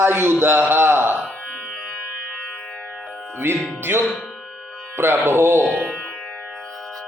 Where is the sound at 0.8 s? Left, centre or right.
Right.